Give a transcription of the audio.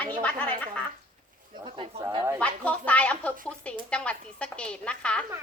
อันนี้วัดอะไรนะคะ วัดโคกทรายอำเภอภูสิงห์จังหวัดศรีสะเกษนะคะ